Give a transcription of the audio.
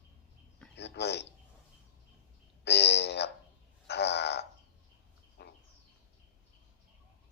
เฮ็ดไว้ 85